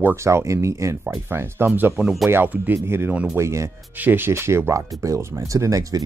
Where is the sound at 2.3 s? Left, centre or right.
Right.